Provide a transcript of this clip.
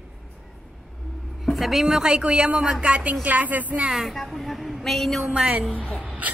Sabihin mo kay kuya mo mag-cutting classes na. May inuman.